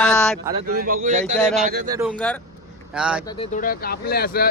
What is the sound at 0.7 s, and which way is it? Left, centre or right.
Speech, right.